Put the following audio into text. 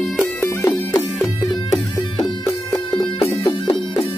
(no speech)